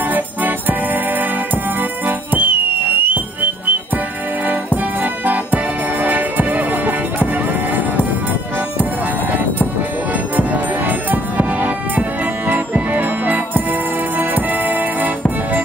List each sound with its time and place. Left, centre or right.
0.1 s music: right
1.8 s music: right
5.0 s music: right
10.3 s music: right